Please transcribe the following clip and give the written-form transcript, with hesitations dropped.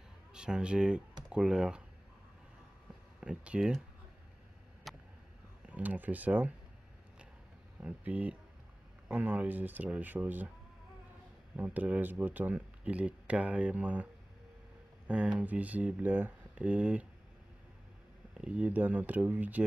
Changer couleur. Ok, on fait ça et puis on enregistre les choses. Notre raised button, il est carrément invisible et il est dans notre widget.